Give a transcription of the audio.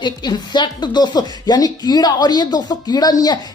एक इंसेक्ट दोस्तों, यानी कीड़ा। और ये दोस्तों कीड़ा नहीं है,